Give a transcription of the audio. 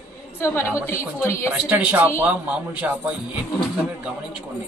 So మనము 3-4 years trusted షాపా, మామూలు షాపా, ఏంటి ఒకసారి మీరు గమనించుకోండి.